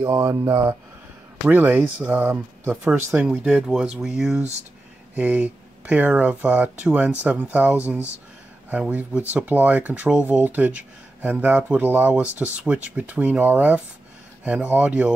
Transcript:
On relays, the first thing we did was we used a pair of 2N7000s, and we would supply a control voltage, and that would allow us to switch between RF and audio.